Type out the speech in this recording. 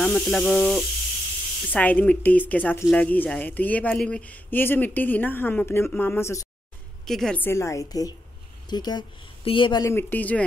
मतलब शायद मिट्टी इसके साथ लग ही जाए। तो ये वाली, ये जो मिट्टी थी ना, हम अपने मामा ससुर के घर से लाए थे, ठीक है। तो ये वाली मिट्टी जो है।